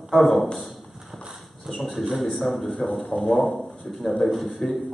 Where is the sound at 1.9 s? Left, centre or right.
Centre.